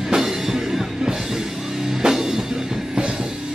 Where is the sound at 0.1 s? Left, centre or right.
Centre.